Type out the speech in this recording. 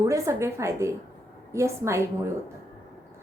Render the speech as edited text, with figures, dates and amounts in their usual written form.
एवढे सगळे फायदे या स्माईलमुळे होतात.